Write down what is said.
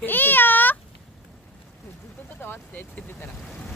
いいよ。ずっとちょっと待ってって言ってたら。